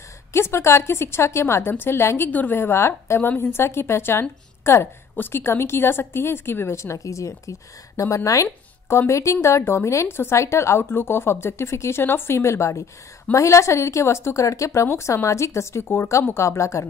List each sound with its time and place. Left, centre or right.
0.3 s a woman's voice: left